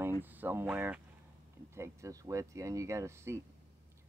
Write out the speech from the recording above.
Somewhere, you can take this with you, and you got a seat.